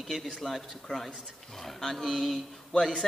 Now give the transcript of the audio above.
Gave his life to Christ. Right. And he said.